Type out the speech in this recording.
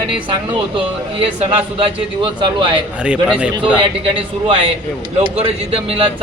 सांगणं होतं की हे सणासुदाचे दिवस चालू आहे, गणेशोत्सव या ठिकाणी सुरू आहे, लवकरच ईद मिलाद.